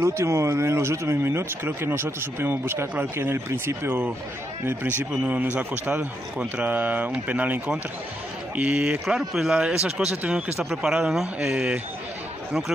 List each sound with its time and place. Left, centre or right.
0.0 s speech: right; by 9.0 s centre
9.0 s speech: centre